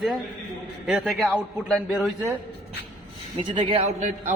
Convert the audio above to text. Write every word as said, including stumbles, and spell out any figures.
এটা থেকে output line বের হয়েছে, নিচে থেকে আউটলাইট।